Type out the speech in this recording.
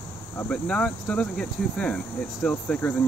But still doesn't get too thin. It's still thicker than